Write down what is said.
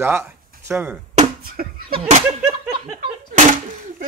That? Tell me.